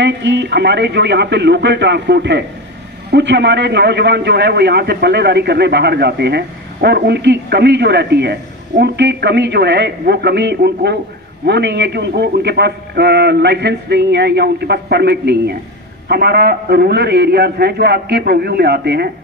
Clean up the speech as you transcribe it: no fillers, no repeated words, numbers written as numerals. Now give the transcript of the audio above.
कि हमारे जो यहाँ पे लोकल ट्रांसपोर्ट है, कुछ हमारे नौजवान जो है वो यहाँ से पल्लेदारी करने बाहर जाते हैं और उनकी कमी जो रहती है, उनकी कमी जो है वो कमी उनको वो नहीं है कि उनको उनके पास लाइसेंस नहीं है या उनके पास परमिट नहीं है। हमारा रूरल एरियाज हैं जो आपके प्रोव्यू में आते हैं।